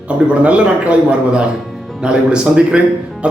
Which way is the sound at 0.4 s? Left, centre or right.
Right.